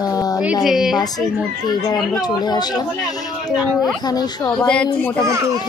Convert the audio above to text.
বাসের মধ্যে এবার আমরা চলে আসলাম। তো এখানে সবাই মোটামুটি উঠে।